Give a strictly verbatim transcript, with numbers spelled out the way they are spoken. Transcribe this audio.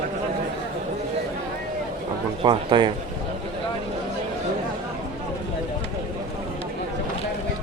आपण पाहताय.